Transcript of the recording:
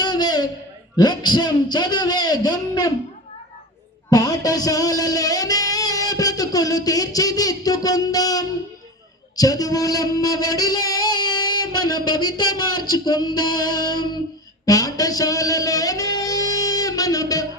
చదువే లక్ష్యం, చదువే గమ్యం. పాఠశాలలోనే బ్రతుకులు తీర్చిదిద్దుకుందాం. చదువులమ్మ ఒడిలో మన భవిత మార్చుకుందాం. పాఠశాలలోనే మన.